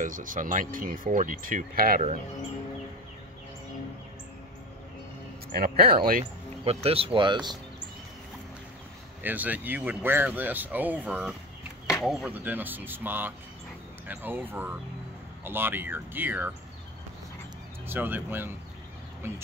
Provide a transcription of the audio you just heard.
It's a 1942 pattern. And apparently what this was is that you would wear this over the Dennison smock and over a lot of your gear, so that when you